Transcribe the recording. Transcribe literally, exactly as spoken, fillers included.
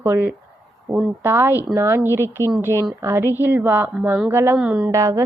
கொள். உன் தாய் நான் இருக்கின்றேன். அருகில் வா. மங்களம் உண்டாக.